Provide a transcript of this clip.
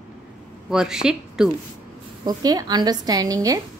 Worksheet 2. Okay, understanding a